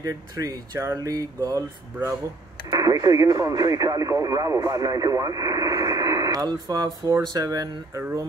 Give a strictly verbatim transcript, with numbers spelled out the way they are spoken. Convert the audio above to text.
Three Charlie Golf Bravo. Victor Uniform three Charlie Golf Bravo five nine two one. Alpha four seven Romeo.